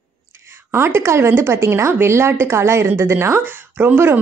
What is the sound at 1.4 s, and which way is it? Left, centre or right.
A woman's voice, right.